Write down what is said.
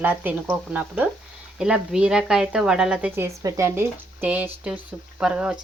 అలా తినుకోకున్నప్పుడు ఇలా బీరకాయతో వడలు అయితే చేసి పెట్టండి, టేస్ట్ సూపర్గా.